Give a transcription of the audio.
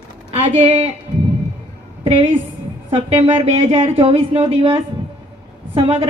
આજે 23 સપ્ટેમ્બર 2024નો દિવસ સમગ્ર.